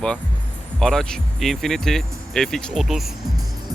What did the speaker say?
Araç Infiniti FX30.